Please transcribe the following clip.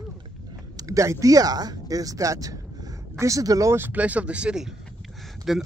The idea is that this is the lowest place of the city. Then